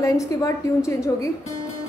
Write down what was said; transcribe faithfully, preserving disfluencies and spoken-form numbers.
Lines के बाद tune change होगी।